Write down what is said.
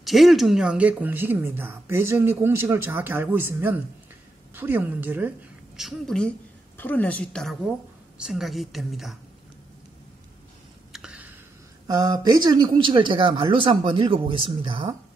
제일 중요한 게 공식입니다. 베이즈 정리 공식을 정확히 알고 있으면 풀이형 문제를 충분히 풀어낼 수 있다라고 생각이 됩니다. 베이즈 정리 공식을 제가 말로서 한번 읽어보겠습니다.